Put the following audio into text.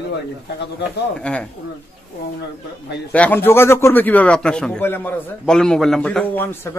টাকা দরকার তো। হ্যাঁ। ওনার ভাই। তো এখন যোগাযোগ করবে কিভাবে আপনার সঙ্গে? মোবাইল নাম্বার আছে। বলেন মোবাইল নাম্বারটা। 017।